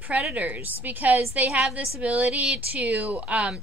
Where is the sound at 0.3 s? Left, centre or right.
Right.